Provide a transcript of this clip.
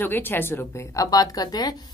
हो गई 600 रुपए। अब बात करते हैं।